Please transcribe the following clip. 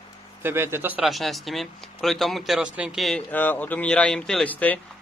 Je to strašné s nimi. Kvůli tomu ty rostlinky odumírají jim ty listy.